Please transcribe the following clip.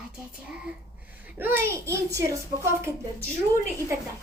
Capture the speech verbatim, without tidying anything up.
Ну і інші розпаковки для Джулі і так далі.